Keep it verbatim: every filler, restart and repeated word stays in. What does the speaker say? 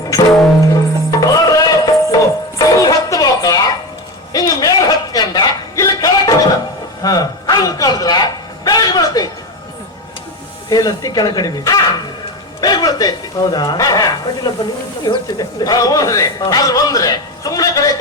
ನೋಡ್ರಿ, ಹಿಂಗ್ ಹತ್ತಬೇಕ, ಹಿಂಗ್ ಮೇಲ್ ಹತ್ಕೊಂಡ ಇಲ್ಲಿ ಕೆಳಕ್ ಕಡಿಬೇಕು. ಹಾ. ಹಂಗ್ ಕಡ್ದ್ರ ಬೇಗ ಬೀಳ್ತೈತಿ. ಮೇಲತ್ತಿ ಕೆಳ ಕಡಿಮೆ. ಹಾ, ಬೇಗ ಬೀಳ್ತೈತಿ. ಹೌದಾ? ಹಾ, ಹಾ. ಅಡ್ಡಿಲ್ಲಪ್ಪ, ನೀವು ಯೋಚನೆ. ಹಾ, ಹೌದ್ರಿ. ಅದು ಒಂದ್ರೆ ಸುಮ್ನೆ ಕಡೆ.